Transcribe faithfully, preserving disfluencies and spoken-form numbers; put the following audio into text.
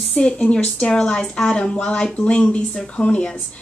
Sit in your sterilized atom while I bling these zirconias.